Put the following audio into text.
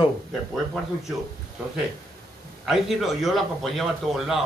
Después para su show. Entonces, ahí sí yo lo acompañaba a todos lados.